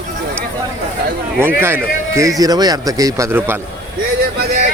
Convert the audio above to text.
వంకాయలు కేజీ 20, అర్ధ కేజీ 10 రూపాయలు.